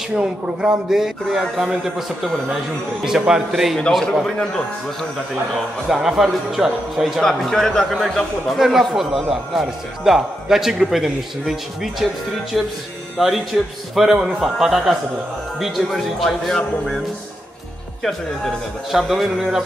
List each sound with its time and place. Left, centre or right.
0.1 s a man's voice: centre
4.0 s a man's voice: centre
5.9 s a man's voice: centre
18.9 s a man's voice: centre